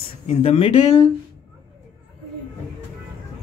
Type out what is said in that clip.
In the middle.